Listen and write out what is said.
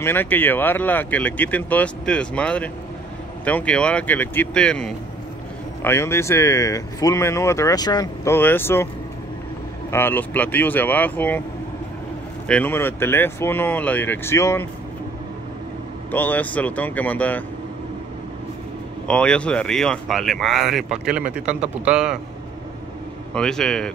También hay que llevarla a que le quiten todo este desmadre. Tengo que llevar a que le quiten ahí donde dice full menu at the restaurant, todo eso, a los platillos de abajo, el número de teléfono, la dirección, todo eso se lo tengo que mandar. Oh, y eso de arriba, vale madre, ¿para qué le metí tanta putada? Donde dice.